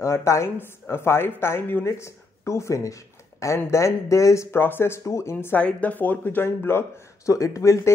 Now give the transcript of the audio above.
5 time units to finish. And then there is process 2 inside the forkJoin block, so it will take